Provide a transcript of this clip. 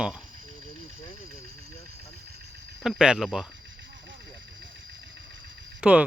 1,800 แล้วบ่ ทั่ว